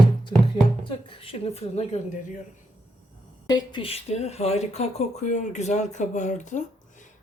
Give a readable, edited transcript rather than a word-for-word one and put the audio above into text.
Tık tık yaptık. Şimdi fırına gönderiyorum. Kek pişti. Harika kokuyor. Güzel kabardı.